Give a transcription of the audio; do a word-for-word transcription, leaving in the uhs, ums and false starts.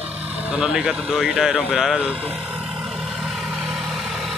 सोनालिका तो दो ही टायरों पर आ रहा है दोस्तों।